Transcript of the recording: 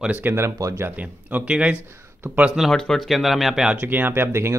और इसके अंदर हम पहुंच जाते हैं। ओके गाइज, तो पर्सनल हॉटस्पॉट्स के अंदर हम यहाँ पे आ चुके हैं। यहाँ पे आप देखेंगे।